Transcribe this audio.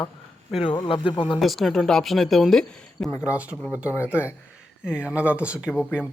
మీరు లబ్ధి పొందండి. చేసుకునేటువంటి ఆప్షన్ అయితే ఉంది. మీకు రాష్ట్ర ప్రభుత్వం అయితే ఈ అన్నదాత సుఖీభవ పిఎం.